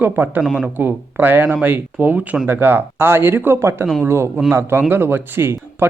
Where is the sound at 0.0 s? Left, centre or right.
Right.